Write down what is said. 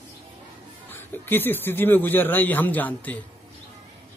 किस स्थिति में गुजर रहे हैं ये हम जानते हैं।